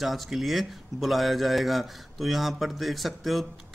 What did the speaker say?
जांच के लिए बुलाया जाएगा। तो यहाँ पर देख सकते हो।